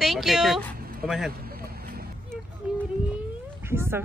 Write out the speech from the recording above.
Thank you. Hold my hand. You cutie. He's so